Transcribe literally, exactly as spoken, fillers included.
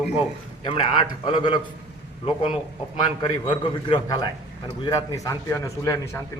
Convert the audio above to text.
હું કહું, એમણે આઠ અલગ અલગ લોકોનું અપમાન કરી વર્ગ વિગ્રહ ફેલાય અને ગુજરાતની શાંતિ અને સુલેહની શાંતિ.